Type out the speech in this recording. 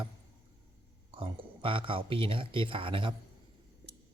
ของครูบาขาวปีนะครับเกษานะครับ